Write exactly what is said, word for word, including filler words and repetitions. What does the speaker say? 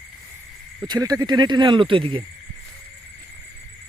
ওই ছেলেটাকে টেনে টেনে আনলো তো এদিকে।